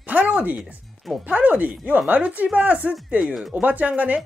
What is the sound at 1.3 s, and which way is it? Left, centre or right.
Speech, right.